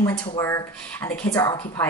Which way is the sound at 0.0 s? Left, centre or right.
Centre.